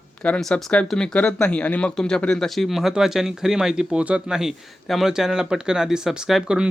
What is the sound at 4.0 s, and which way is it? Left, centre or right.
Speech, right.